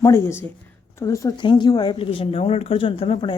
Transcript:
મળી જશે. તો દોસ્તો, thank you. આ એપ્લિકેશન ડાઉનલોડ કરજો અને તમે પણ.